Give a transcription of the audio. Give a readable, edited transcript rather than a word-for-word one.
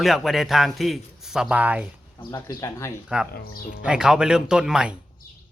เลือกไปในทางที่สบาย ความรักคือการให้ ครับ ถูกต้อง ให้เขาไปเริ่มต้นใหม่